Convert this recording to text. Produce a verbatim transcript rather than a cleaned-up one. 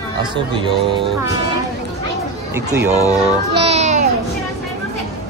遊ぶよ。行くよ。イエーイ。